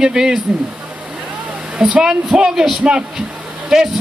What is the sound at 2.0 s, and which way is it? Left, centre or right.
Speech, centre.